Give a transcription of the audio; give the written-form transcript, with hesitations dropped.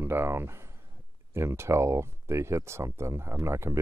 Down until they hit something. I'm not going to be